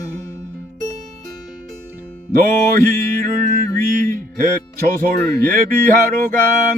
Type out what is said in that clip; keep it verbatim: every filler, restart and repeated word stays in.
너희를 위해 처소를 예비하러.